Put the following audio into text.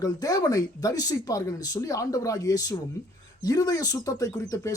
தேவனை தரிசிப்பார்கள் என்று சொல்லி ஆண்டவராகிய இயேசுவும் இருதய சுத்தத்தை குறித்து.